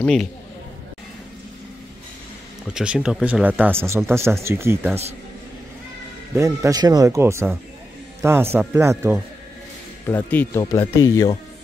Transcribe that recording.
1000. 800 pesos la taza, son tazas chiquitas. ¿Ven? Está lleno de cosas. Taza, plato, platito, platillo.